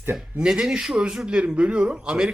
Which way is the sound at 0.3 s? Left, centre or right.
Centre.